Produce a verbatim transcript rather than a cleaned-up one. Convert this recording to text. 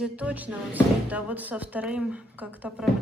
Точно он спит, а вот со вторым как-то проблема.